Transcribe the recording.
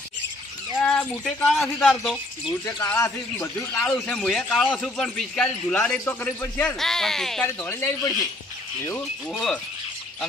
લે, બૂટે કાળા છે તાર તો. બૂટે કાળા છે, બધું કાળું છે, મુએ કાળો છું, પણ પિચકારી ધુલાડી તો કરવી પડશે ને. પણ પિચકારી ધોળી લેવી પડશે. એવું? ઓહો.